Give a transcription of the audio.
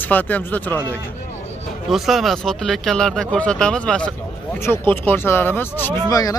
Sifati ham juda chiroyli ekan. Do'stlar, mana sotilayotganlardan ko'rsatamiz. Mana shu uch qo'chqorchalarimiz tish buzmagan.